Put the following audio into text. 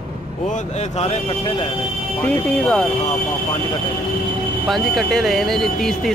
اوہ ایہہ سارے اکٹھے لئے نیں۔ 30 30 ہزار؟ ہاں، پنج کٹے نیں۔ پنج کٹے لئے نیں جی 30 30۔